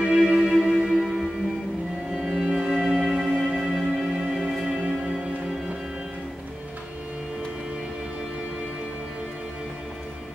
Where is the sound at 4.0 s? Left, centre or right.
Centre.